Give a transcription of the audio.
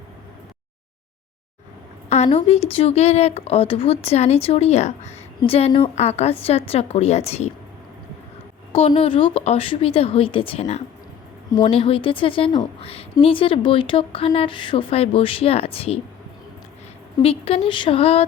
আণবিক যুগের এক অদ্ভুত যানে চড়িয়া যেন আকাশযাত্রা করিয়াছি। কোনো রূপ অসুবিধা হইতেছে না, মনে হইতেছে যেন নিজের বৈঠকখানার সোফায় বসিয়া আছি। বিজ্ঞানের সহায়তা।